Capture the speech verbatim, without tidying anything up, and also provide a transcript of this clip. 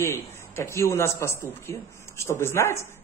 Какие у нас поступки, чтобы знать,